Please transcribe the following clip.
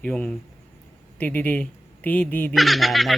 Yung TDD na.